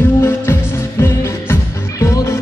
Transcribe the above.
Texas place.